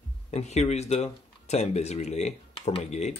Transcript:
And here is the time-based relay for my gate.